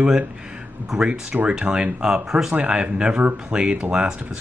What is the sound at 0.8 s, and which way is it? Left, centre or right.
Speech, centre.